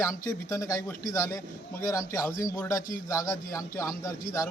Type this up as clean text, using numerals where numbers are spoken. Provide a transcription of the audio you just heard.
आमचे भितर काही गोष्टी जाले. मगीर आमची हावजींग बोर्डाची जागा जी आमचे आमदार जी.